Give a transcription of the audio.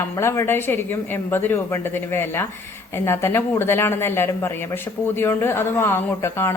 നമ്മളവിടെ ശരിക്കും 80 രൂപ ഉണ്ട് ഇതിന് വില. എന്നാൽ തന്നെ കൂടുതലാണെന്ന് എല്ലാവരും പറയുക. പക്ഷെ പൂതിയോണ്ട് അത് വാങ്ങും കേട്ടോ.